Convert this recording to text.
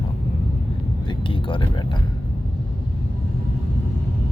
যে কি করে বেটা।